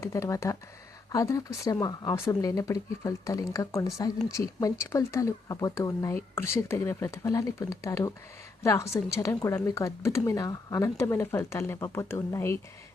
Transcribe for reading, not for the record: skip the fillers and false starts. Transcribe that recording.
తర్వాత అదనపు శ్రమ అవసరం లేనప్పటికీ ఫలితాలు ఇంకా కొనసాగించి మంచి ఫలితాలు అవబోతూ ఉన్నాయి. కృషికి తగిన ప్రతిఫలాన్ని పొందుతారు. రాహు సంచారం కూడా మీకు అద్భుతమైన అనంతమైన ఫలితాలను ఇవ్వబోతూ ఉన్నాయి.